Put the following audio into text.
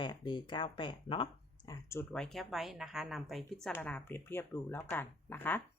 หรือ 98 เนาะ จุดไว้แคปไว้นะคะนำไปพิจารณาเปรียบเทียบดูแล้วกันนะคะ